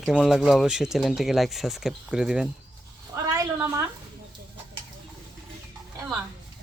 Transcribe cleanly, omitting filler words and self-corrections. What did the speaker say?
কেমন লাগলো অবশ্যই চ্যানেলটিকে লাইক সাবস্ক্রাইব করে দিবেন। ওরা আইলো না মা, এ মা।